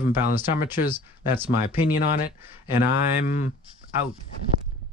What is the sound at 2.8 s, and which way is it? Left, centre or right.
Speech, left.